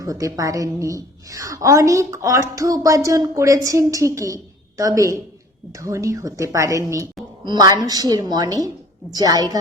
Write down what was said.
হতে পারেননি। অনেক অর্থ উপার্জন করেছেন ঠিকই, তবে ধনী হতে পারেননি। মানুষের মনে জায়গা।